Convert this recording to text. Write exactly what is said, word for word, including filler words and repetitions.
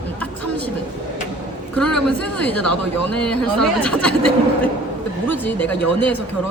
딱 삼십에. 그러려면 슬슬 이제 나도 연애할 사람을 어, 해야지. 찾아야 되는데. 근데 모르지. 내가 연애해서 결혼.